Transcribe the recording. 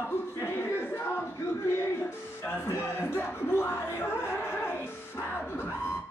Save yourself, Kooky! What do you mean?